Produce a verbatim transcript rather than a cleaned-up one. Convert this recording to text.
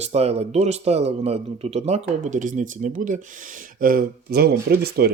Рестайла до рестайла, вона, ну, тут однакова буде, різниці не буде. Е, Загалом, предісторія.